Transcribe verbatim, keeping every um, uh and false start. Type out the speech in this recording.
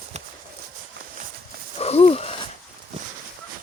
Фух.